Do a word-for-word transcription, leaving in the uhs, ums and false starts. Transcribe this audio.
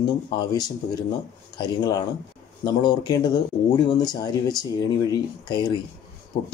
ആവേശം പകരുന്ന കാര്യങ്ങളാണ്. നമ്മൾ ഓർക്കേണ്ടത്, ഓടി വന്ന് ചാരിവെച്ച ഏണി വഴി കയറി.